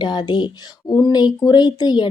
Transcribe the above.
விடாதே. உன்னை குறைத்து.